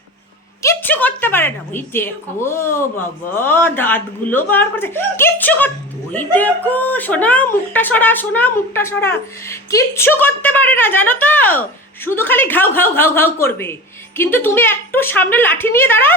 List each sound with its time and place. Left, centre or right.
0.6 s a woman's voice: centre